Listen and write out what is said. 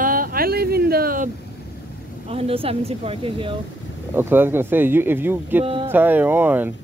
I live in the 170 Parker Hill. Okay, I was gonna say, if you get the tire on.